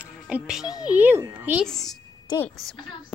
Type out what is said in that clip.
And P.U., he stinks.